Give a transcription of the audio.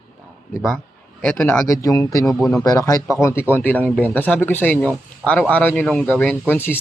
'Di ba? Eto na agad yung tinubo ng pera kahit pa konti-konti lang yung benta. Sabi ko sa inyo, araw-araw nyo lang gawin, consistent.